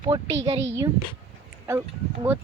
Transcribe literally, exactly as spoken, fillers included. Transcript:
Potty કરી ગયું. ગોત.